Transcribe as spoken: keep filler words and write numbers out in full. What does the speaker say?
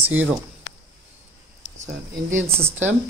Zero. So Indian system.